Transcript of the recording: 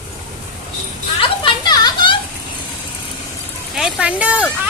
ఆగు పండు, ఆగు. ఏ పండు.